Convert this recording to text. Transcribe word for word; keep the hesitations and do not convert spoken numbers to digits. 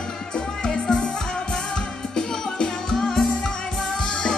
ช่วยส่งข่าวมาล่วงหน้าจะได้ไหม